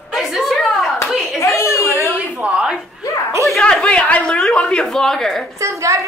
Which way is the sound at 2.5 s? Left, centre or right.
Centre.